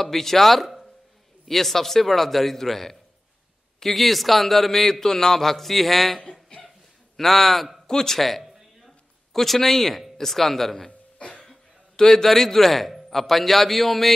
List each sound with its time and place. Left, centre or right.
0.0 s a man's voice: centre
6.5 s cough: left
7.2 s a man's voice: centre
7.8 s speech: centre
8.5 s a sound: centre
9.3 s a man's voice: centre
12.1 s a man's voice: centre